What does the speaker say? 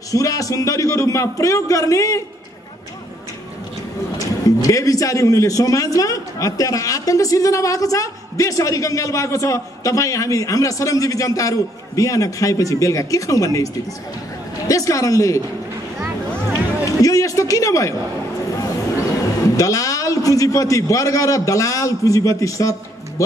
सुरा सुन्दरीको रूपमा प्रयोग गर्ने बेविचारी हुनुले समाजमा हत्या र आतंक सिर्जना भएको छ, देश हरिकङ्गाल भएको छ। तपाईँ हामी हाम्रा श्रमजीवी जनताहरू बिहान खाएपछि बेलुका के खाउँ भन्ने स्थिति छ। त्यसकारणले यो यस्तो किन भयो? दलाल पुँजीपति वर्ग र दलाल पुँजीपति।